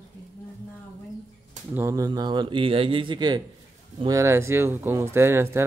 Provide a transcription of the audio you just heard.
No es nada bueno. No, no es nada bueno. Y ahí dice que muy agradecido con usted, doña Estela.